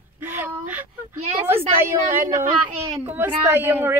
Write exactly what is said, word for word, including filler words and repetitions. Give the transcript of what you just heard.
No. Yes, ang dami Kumusta yung namin ano? nakain. Grabe. Kumusta yung